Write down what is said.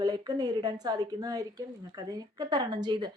നേരിടാൻ സാധിക്കുന്നതായിരിക്കും. നിങ്ങൾക്കതിനൊക്കെ തരണം ചെയ്ത്.